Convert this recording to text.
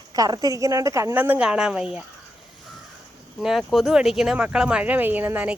കറുത്തിരിക്കുന്നതുകൊണ്ട് കണ്ണൊന്നും കാണാൻ വയ്യ. പിന്നെ കൊതു അടിക്കണ മക്കളെ, മഴ പെയ്യണം, നന.